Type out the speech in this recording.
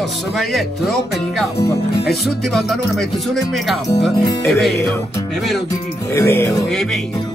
Maglietto, roba di capo, e sotto i pantaloni metto solo il make up. È vero. È vero, ti dico. È vero. È vero.